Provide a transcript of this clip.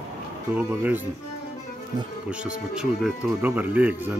To obavezno. Da. Pošto smo čuli da je to dobar lijek za